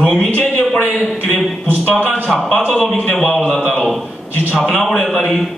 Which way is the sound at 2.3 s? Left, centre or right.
Centre.